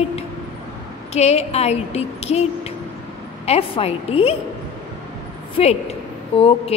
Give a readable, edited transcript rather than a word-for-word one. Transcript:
KIT kit, FIT fit. Okay.